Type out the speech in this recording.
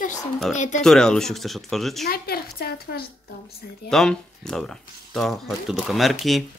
Też są. Dobra. Nie, które, Olusiu, chcesz otworzyć? Najpierw chcę otworzyć tą serię. Tą? Dobra. To chodź tu do kamerki.